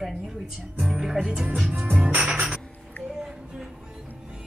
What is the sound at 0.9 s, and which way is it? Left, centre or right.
Speech, centre.